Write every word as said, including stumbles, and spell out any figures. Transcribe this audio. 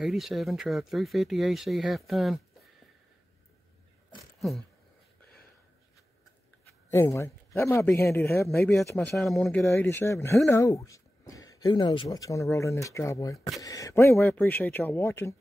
eighty-seven truck, three fifty A C, half ton. Hmm. Anyway, that might be handy to have. Maybe that's my sign I'm gonna get an eighty-seven. Who knows? Who knows what's gonna roll in this driveway. But anyway, I appreciate y'all watching.